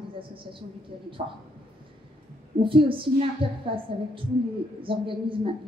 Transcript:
Des associations du territoire. On fait aussi l'interface avec tous les organismes.